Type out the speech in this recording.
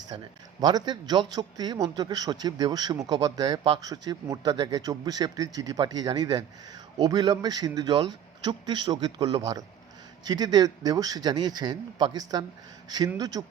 ভারতের জল শক্তি মন্ত্রকের সচিব দেবশ্রী মুখোপাধ্যায় পাক সচিব মুর্তাজাকে 24 এপ্রিল চিঠি পাঠিয়ে জানিয়ে দেন, অবিলম্বে সিন্ধু জল চুক্তি স্থগিত করল ভারত। চিঠিতে দেবশ্রী জানিয়েছেন, পাকিস্তান সিন্ধু চুক্তি।